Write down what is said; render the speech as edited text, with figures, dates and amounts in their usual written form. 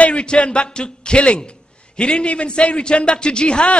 Return back to killing. He didn't even say return back to jihad.